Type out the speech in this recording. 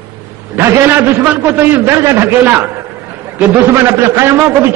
ढकेला दुश्मन को तो इस दर्जा ढकेला कि दुश्मन अपने ख़ैमों को भी।